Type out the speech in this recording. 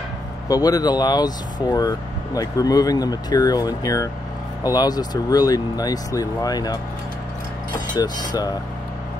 But what it allows for, like removing the material in here, allows us to really nicely line up this.